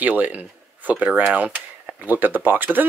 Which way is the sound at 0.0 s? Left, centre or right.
Right.